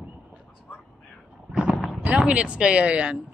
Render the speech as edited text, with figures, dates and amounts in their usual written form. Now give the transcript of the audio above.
Ilang minutes kaya yan?